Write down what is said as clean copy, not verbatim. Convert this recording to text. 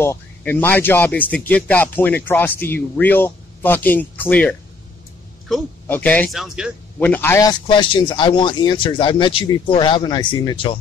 And my job is to get that point across to you real fucking clear. Cool. Okay? Sounds good. When I ask questions, I want answers. I've met you before, haven't I, C. Mitchell?